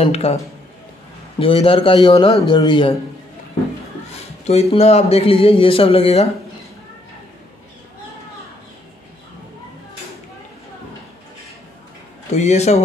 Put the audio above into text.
का जो इधर का ये होना ज़रूरी है। तो इतना आप देख लीजिए, ये सब लगेगा। तो ये सब।